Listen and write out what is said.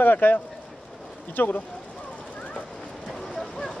갈까요? 이쪽으로.